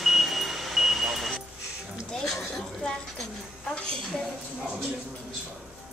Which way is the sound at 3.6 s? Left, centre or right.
Centre.